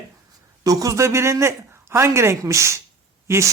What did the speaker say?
9'da 1'i hangi renkmiş? Yeşil.